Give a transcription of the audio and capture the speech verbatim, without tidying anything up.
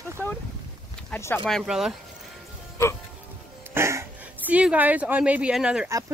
Episode. I just dropped my umbrella. See you guys on maybe another episode.